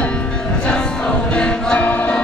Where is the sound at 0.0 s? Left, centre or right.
Centre.